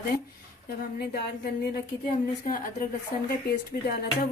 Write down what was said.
जब हमने दाल गलने रखी थी, हमने इसका अदरक लहसुन का पेस्ट भी डाला था।